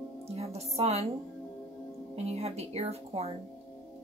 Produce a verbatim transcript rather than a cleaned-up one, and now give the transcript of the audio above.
You have the sun and you have the ear of corn.